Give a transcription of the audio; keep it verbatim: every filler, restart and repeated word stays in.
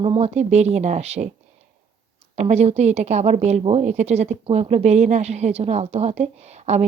মতে বেরিয়ে না আসে। আমরা যেহেতু এটাকে আবার বেলবো, এক্ষেত্রে যাতে কুঁয়াগুলো বেরিয়ে না আসে সেই জন্য আলতো হাতে আমি।